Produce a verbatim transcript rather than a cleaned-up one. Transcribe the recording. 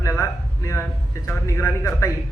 आपल्याला नि- त्याच्यावर निगराणी करता येईल.